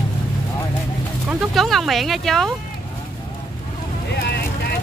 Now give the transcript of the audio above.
Con chúc chú ngon miệng nha chú.